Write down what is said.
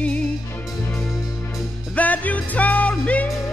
That you told me.